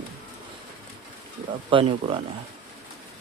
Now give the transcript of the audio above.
Apa nih ukurannya?